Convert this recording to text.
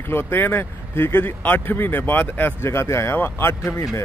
کھلوتے نیں، ٹھیک اے جی۔ 8 مہینے بعد ایس جگہ تے آیا واں، 8 مہینے۔